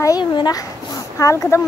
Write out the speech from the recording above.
भाई मेरा हाल खत्म।